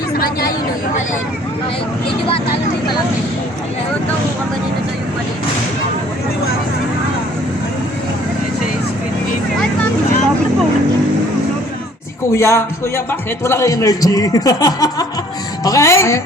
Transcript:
Sa kanya yun, yung maliit. Ay, yung Diwata lang yung malaki. Ewan daw kung kanino daw yung maliit. Si Kuya. Kuya, bakit? Wala kang energy. Okay?